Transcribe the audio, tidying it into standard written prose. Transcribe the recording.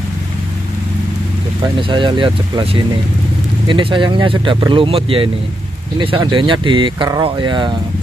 Coba ini saya lihat sebelah sini. Ini sayangnya sudah berlumut ya ini. Ini seandainya dikerok ya.